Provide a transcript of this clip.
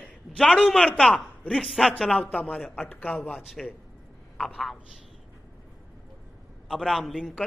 ઝાડુ મારતા, રિક્ષા ચલાવતા મારે અટકાવવા છે. આ ભાવ છે. Abraham Lincoln.